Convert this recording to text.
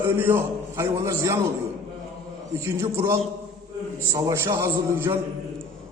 Ölüyor, hayvanlar ziyan oluyor. İkinci kural, savaşa hazırlayacaksın.